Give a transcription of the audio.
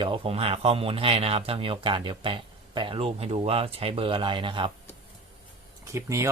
ดี๋ยวผมหาข้อมูลให้นะครับ ถ้ามีโอกาสเดี๋ยวแปะรูปให้ดูว่าใช้เบอร์อะไรนะครับ คลิปนี้ก็